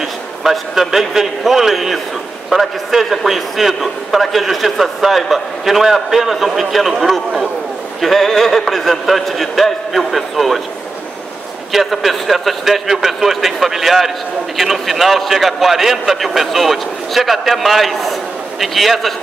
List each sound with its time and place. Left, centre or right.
0.4 s a man's voice: centre
11.7 s a man's voice: centre